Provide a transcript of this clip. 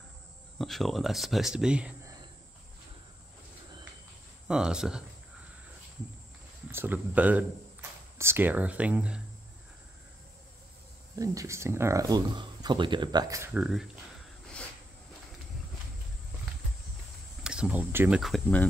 Not sure what that's supposed to be. Oh, there's a sort of bird scarer thing. Interesting. All right, we'll probably go back through some old gym equipment.